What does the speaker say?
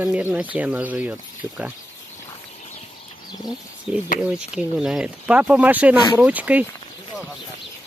Мирно сено жует щука. Вот все девочки гуляют. Папа машинам ручкой.